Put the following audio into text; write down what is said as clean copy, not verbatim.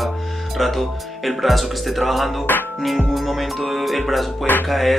Rato el brazo que esté trabajando, ningún momento el brazo puede caer.